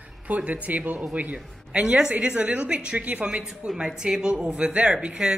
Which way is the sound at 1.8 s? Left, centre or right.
Centre.